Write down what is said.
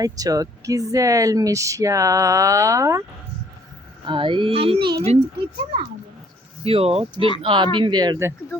Ay çok güzelmiş ya. Ay Anne dün eve abi. Yok, dün abim verdi.